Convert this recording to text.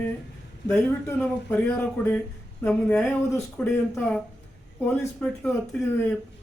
ದಯವಿಟ್ಟು ನಮಗೆ ಪರಿಹಾರ ಕೊಡಿ, ನಮಗೆ ನ್ಯಾಯ ಒದಗಿಸ್ಕೊಡಿ ಅಂತ ಪೊಲೀಸ್ ಮೆಟ್ಲು ಹತ್ತಿದ್ದೀವಿ.